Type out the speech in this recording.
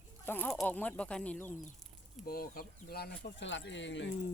ต้องเอาออกหมดบ่คะนี่ลุงนี่ บอครับร้านนั้นเขาสลัดเองเลย